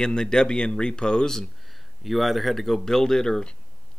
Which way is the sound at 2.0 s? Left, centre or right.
Centre.